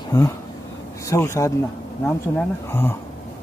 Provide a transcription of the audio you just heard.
हाँ? सौ साधना नाम सुना ना? हाँ।